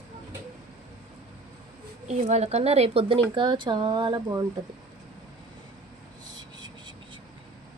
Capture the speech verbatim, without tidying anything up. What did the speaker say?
ఇవాళ కన్నా రేపొద్దున ఇంకా చాలా బాగుంటుంది.